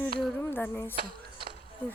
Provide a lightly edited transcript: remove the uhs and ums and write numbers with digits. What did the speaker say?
Yürüyorum da neyse.